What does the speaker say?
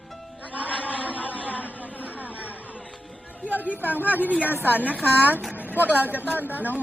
เที่ยวที่ปางผ้าพิทยาสรรนะคะ พวกเราจะต้อนรับน้อง